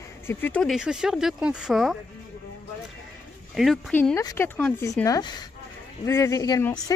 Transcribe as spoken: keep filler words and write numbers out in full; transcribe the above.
C'est plutôt des chaussures de confort. Le prix neuf quatre-vingt-dix-neuf. Vous avez également cette